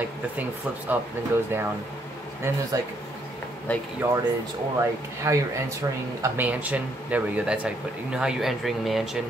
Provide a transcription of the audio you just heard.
Like the thing flips up and then goes down. Then there's like yardage, or like how you're entering a mansion. There we go, that's how you put it. You know how you're entering a mansion?